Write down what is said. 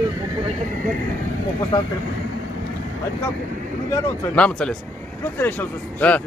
Aici, m-a fost anul trecut. Adică acum lumea nu înțelege. N-am înțeles. Nu înțelegi ce au zis. Da.